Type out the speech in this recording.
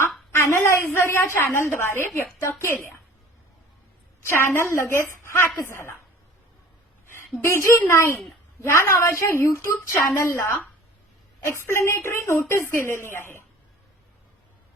Analyser या चॅनलद्वारे व्यक्त केल्या. चॅनल लगेच हॅक झाला. डीजी 9 या नावाच्या युट्यूब चॅनलला एक्सप्लेनेटरी नोटीस गेलेली आहे.